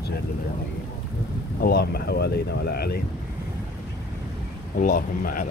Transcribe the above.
اللهم حوالينا ولا علينا، اللهم على.